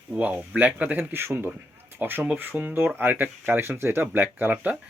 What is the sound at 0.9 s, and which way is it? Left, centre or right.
Speech, right.